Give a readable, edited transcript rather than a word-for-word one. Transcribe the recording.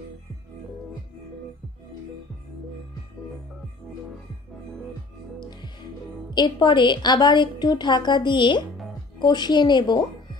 এরপরে আবার একটু ঢাকা দিয়ে কষিয়ে নেব।